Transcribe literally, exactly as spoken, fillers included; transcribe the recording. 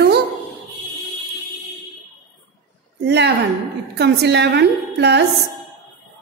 Eleven. It comes eleven plus.